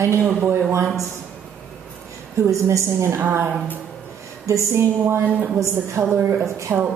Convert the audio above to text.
I knew a boy once who was missing an eye. The seeing one was the color of kelp.